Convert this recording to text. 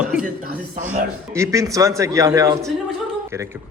Ich bin 20 Jahre alt. Gerek yok.